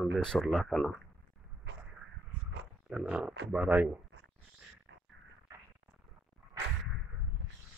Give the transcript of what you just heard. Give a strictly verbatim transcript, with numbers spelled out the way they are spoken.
An bɛɛ sɔrɔla ka na ka na baara in.